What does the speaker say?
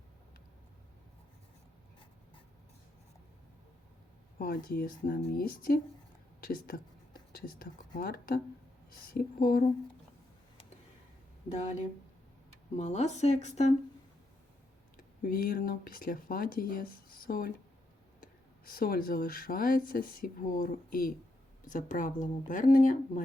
Фа дієз на місці, чиста кварта, сі вгору. Далі мала секста. Вірно, після фа дієз соль. Соль залишається, сі вгору і за правилом обернення.